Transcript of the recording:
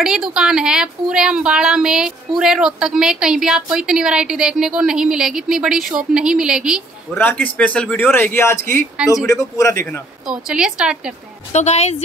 बड़ी दुकान है पूरे अम्बाला में, पूरे रोहतक में कहीं भी आपको इतनी वैरायटी देखने को नहीं मिलेगी, इतनी बड़ी शॉप नहीं मिलेगी। और राखी स्पेशल वीडियो रहेगी आज की, तो वीडियो को पूरा देखना। तो चलिए स्टार्ट करते हैं। तो गाइस।